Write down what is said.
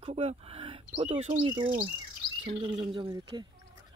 크고요. 포도 송이도 점점 점점 이렇게.